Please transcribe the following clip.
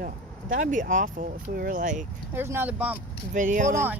That'd be awful if we were like... There's another bump. Video. Hold on.